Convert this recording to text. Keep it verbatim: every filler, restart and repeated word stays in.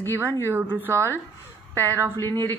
Given, you have to solve pair of linear.